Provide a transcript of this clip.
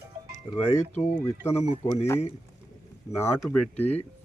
రైతు విత్తనము కొని నాటు పెట్టి.